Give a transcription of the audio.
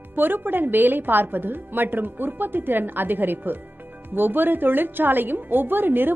பொறுப்புடன் வேலை பார்ப்பது மற்றும் உற்பத்தி திறன் அதிகரிப்பு. ஒவ்வொரு தொழிற்சாலையும் ஒவ்வொரு.